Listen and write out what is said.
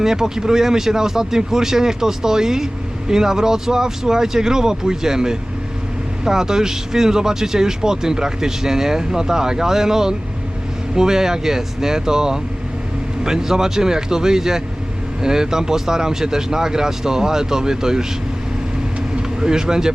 Nie pokiprujemy się na ostatnim kursie, niech to stoi. I na Wrocław, słuchajcie, grubo pójdziemy. A to już film zobaczycie już po tym praktycznie, nie? No tak, ale no mówię jak jest, nie? To zobaczymy, jak to wyjdzie. Tam postaram się też nagrać to, ale to wy to już będzie.